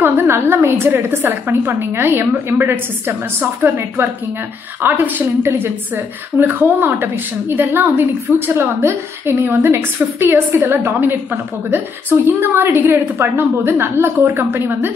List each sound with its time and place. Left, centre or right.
0.0 s a woman's voice: right